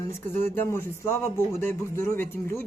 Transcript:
Вони сказали, да, може, слава Богу, дай Бог здоров'я тим людям.